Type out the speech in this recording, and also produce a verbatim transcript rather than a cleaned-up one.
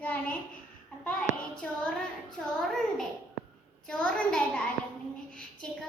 ഇതാണ്. അപ്പൊ ഈ ചോറ് ചോറുണ്ട് ചോറുണ്ട് ഏതായാലും. പിന്നെ ചിക്കൻ.